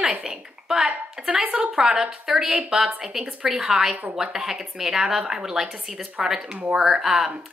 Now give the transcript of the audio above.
I think. But it's a nice little product, 38 bucks, I think is pretty high for what the heck it's made out of. I would like to see this product more